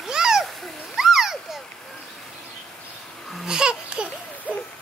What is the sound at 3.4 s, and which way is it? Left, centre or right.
Babbling, centre.